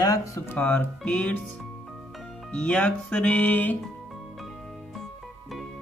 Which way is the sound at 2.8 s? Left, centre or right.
Left.